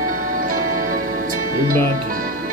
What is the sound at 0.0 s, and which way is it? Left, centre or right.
Music, right.